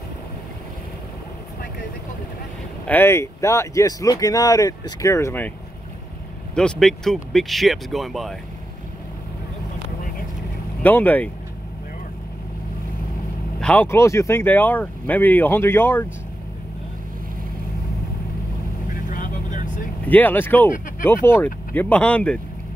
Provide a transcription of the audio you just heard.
Hey, that just looking at it scares me. Those two big ships going by. Don't they? They are. How close you think they are? Maybe 100 yards? Want me to drive over there and see? Yeah, let's go. Go for it. Get behind it.